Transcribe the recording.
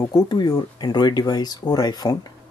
Go to your Android device or iPhone.